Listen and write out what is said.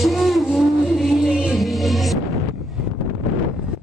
Truly.